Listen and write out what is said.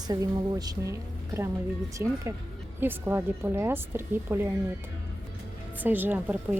Молочні кремові відтінки і в складі поліестер і поліамід. Цей джемпер.